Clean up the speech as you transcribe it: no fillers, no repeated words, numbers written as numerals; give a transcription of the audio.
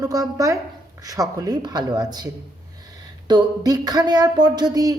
অনুকম্পায় সকলেই ভালো আছেন। তো দীক্ষা নেওয়ার পর যদি